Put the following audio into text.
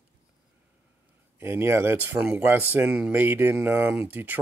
And yeah, that's from Wesson, made in Detroit.